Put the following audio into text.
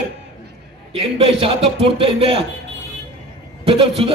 80% పూర్తయిందే. పెద్దలు.